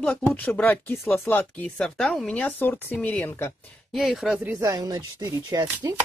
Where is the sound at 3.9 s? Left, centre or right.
Centre.